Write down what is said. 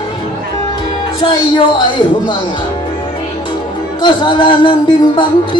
Sa iyo ay humanga. Kasalanan din bang